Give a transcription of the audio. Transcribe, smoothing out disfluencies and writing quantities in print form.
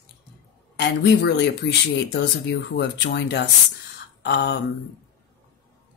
And we really appreciate those of you who have joined us.